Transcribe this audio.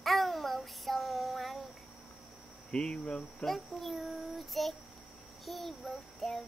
Elmo song. He wrote the music. He wrote the